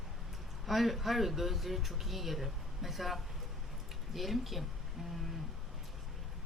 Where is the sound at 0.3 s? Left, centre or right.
Centre.